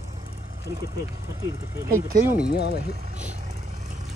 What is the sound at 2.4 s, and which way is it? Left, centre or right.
Speech, left.